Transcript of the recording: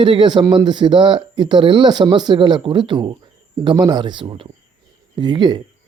ನೀರಿಗೆ ಸಂಬಂಧಿಸಿದ ಇತರೆಲ್ಲ ಸಮಸ್ಯೆಗಳ ಕುರಿತು ಗಮನ ಹರಿಸುವುದು. ಹೀಗೆ.